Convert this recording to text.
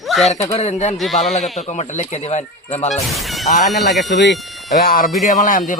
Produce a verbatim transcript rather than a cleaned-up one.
Share করে দেন, দেন যদি ভালো লাগে তো কমেন্টে লিখে দিবেন যে ভালো লাগে। আর আনের লাগে ছবি আর ভিডিও বানাই।